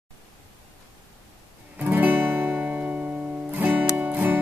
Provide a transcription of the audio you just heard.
(no speech)